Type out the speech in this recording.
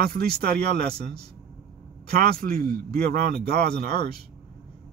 Constantly study our lessons, constantly be around the gods on the earth.